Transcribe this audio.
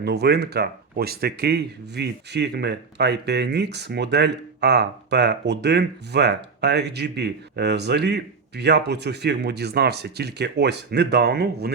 Новинка ось такий від фірми IPNX, модель AP1V RGB. Взагалі, я про цю фірму дізнався тільки ось недавно. Вони